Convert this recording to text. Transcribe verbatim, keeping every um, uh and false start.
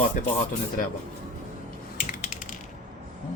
Багато не треба.